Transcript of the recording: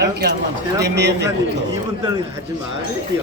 이렇게 하면 프리미엄이 붙어. 이분들은 하지 마세요.